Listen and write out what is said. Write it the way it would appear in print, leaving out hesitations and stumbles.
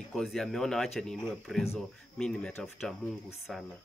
Because ameona acha niinue Prezzo. Mi nimetafuta Mungu sana.